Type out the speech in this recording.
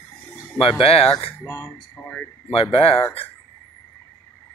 My back. Lungs, heart. My back.